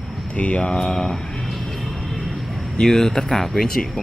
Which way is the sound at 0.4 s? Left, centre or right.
Left.